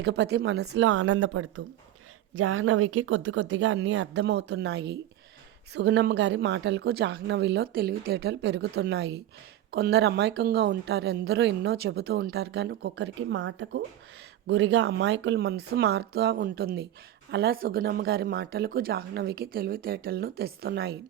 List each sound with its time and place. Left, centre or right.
0.0 s a woman's voice: right